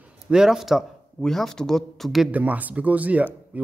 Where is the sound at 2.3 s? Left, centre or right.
Right.